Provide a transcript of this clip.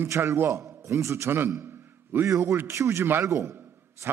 경찰과 공수처는 의혹을 키우지 말고.